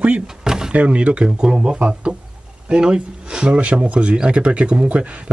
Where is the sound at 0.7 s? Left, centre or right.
Right.